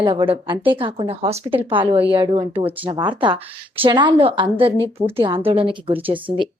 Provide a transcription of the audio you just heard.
అవ్వడం, అంతేకాకుండా హాస్పిటల్ పాలు అయ్యాడు అంటూ వచ్చిన వార్త క్షణాల్లో అందరినీ పూర్తి ఆందోళనకి గురిచేసింది.